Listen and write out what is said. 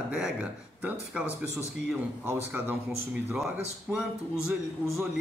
Adega, tanto ficavam as pessoas que iam ao escadão consumir drogas, quanto os olheiros.